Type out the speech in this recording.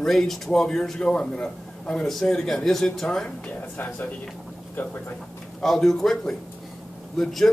Raged 12 years ago. I'm gonna say it again. Is it time? Yeah, it's time. So if you could go quickly. I'll do quickly. Legitimate.